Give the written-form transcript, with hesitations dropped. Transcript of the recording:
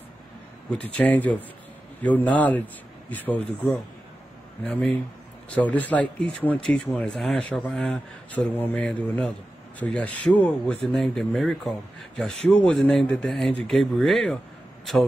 With the change of your knowledge, you're supposed to grow. You know what I mean? So just like each one teach one, as iron sharpen iron, so that one man do another. So Yahshuah was the name that Mary called him. Yahshuah was the name that the angel Gabriel told.